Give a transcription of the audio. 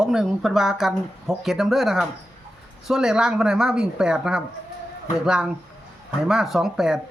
61 เพิ่นว่ากัน 67 นำเด้อนะครับ ส่วนเลขล่างเพิ่นให้มาวิ่ง 8 นะครับ เลขล่างให้มา 28